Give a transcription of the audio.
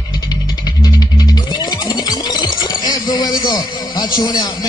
Everywhere we go, I tune out.